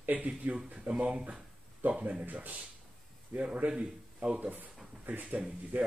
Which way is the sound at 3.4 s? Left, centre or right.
Right.